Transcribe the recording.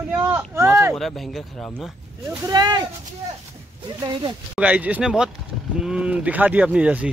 मौसम हो रहा है भयंकर खराब ना। गाइस इसने बहुत दिखा दी अपनी जैसी।